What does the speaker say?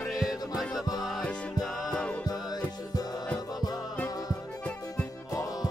Rede mais abaixo, não o deixes abalar.